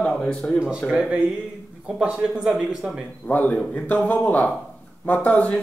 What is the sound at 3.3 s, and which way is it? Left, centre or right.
Speech, left.